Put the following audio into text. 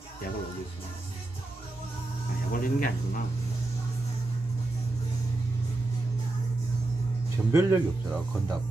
약을 올리겠습니다. 아, 약 올리는 게 아니구나. 변별력이 없더라, 건담.